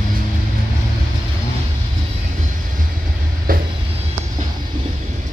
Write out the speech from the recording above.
(no speech)